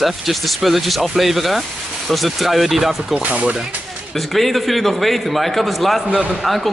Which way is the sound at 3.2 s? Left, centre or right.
Right.